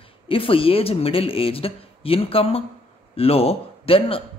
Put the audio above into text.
If age middle aged, income low, then